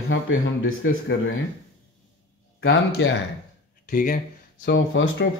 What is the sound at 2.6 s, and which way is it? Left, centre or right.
Speech, left.